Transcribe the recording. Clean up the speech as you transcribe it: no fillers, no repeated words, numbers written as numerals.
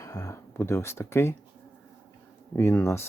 Буде ось такий. Він у нас.